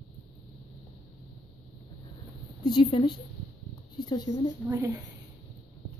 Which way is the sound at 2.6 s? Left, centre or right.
Centre.